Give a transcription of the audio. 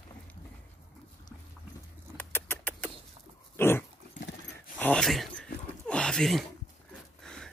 Aferin. Aferin.